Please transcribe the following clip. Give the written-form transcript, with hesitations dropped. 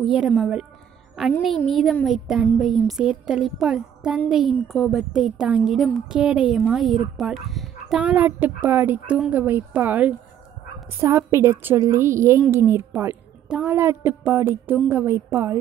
உயரம் அவள். அன்னை மீதம் வைத்த அன்பையும் சேர்த்தளிப்பாள். தந்தையின் கோபத்தை தாங்கிடும் கேடயமாயிருப்பாள். தாலாட்டு பாடி தூங்க வைப்பாள். சாப்பிடச் சொல்லி ஏங்கி நிற்பாள். தாலாட்டு பாடி தூங்க வைப்பாள்.